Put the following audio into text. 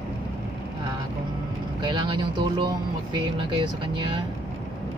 Kung kailangan yung tulong, mag-PM lang kayo sa kanya.